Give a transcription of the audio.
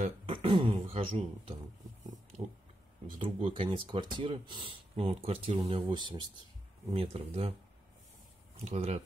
Выхожу там в другой конец квартиры. Ну, вот квартира у меня 80 метров, да, квадрат.